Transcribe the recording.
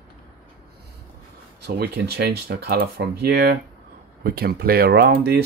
So we can change the color from here. We can play around this.